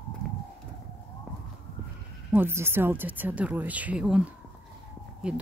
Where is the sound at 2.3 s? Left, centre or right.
Centre.